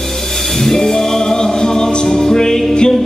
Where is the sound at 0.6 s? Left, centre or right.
Centre.